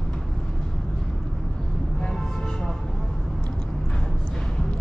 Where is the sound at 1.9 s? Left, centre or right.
Centre.